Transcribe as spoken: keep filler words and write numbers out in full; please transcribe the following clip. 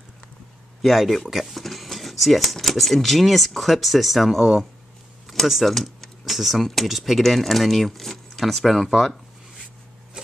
Yeah, I do. Okay. So yes, this ingenious clip system, oh, clip system, you just peg it in and then you kind of spread it on flat.